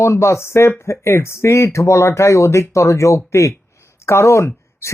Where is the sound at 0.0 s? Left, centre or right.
Left.